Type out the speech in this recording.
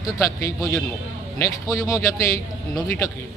থাকছে এই প্রজন্ম, নেক্সট প্রজন্ম যাতে এই নদীটাকে।